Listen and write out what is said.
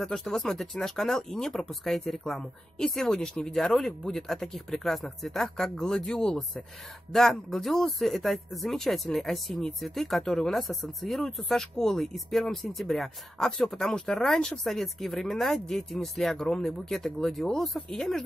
За то, что вы смотрите наш канал и не пропускаете рекламу. И сегодняшний видеоролик будет о таких прекрасных цветах, как гладиолусы. Да, гладиолусы — это замечательные осенние цветы, которые у нас ассоциируются со школой и с 1 сентября. А все потому, что раньше, в советские времена, дети несли огромные букеты гладиолусов, и я, между